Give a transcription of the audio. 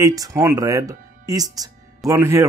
800 East Gurney.